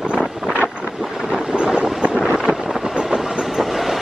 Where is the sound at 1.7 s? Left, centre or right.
Right.